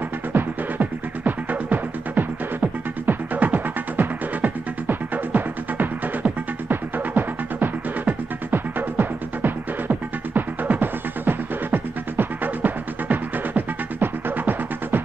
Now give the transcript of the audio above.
(no speech)